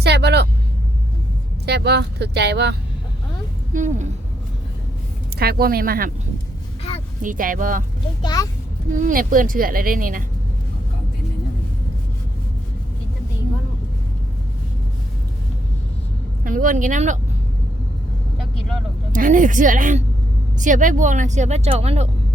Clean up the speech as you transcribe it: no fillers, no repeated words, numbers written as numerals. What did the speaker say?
แซ่บบ่ลูก แซ่บบ่ถูกใจบ่ คักบ่แม่มาหับ ดีใจบ่ ดีใจ ในเปื้อนเสือเลยได้นี่นะ กางเต็นท์เนี่ย กินจะดีก็ลูก มันไม่อ้วนกินน้ำลูก เจ้ากินรอดลูกเจ้า นั่นเสือแล้วเสือใบบวงนะเสือใบจอกมันลูก